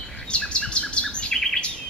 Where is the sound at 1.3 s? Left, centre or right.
Centre.